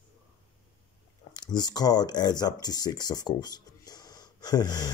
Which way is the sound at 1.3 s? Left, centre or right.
Centre.